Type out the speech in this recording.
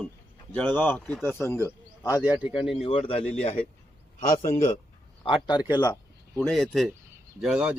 जळगाव हॉकीचा संघ आज या ठिकाणी निवड झालेली आहे. हा संघ 8 तारखेला पुणे येथे जळगाव.